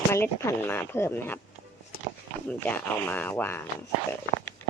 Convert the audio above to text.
เมล็ดพันธุ์มาเพิ่มนะครับ ผมจะเอามาวางเลย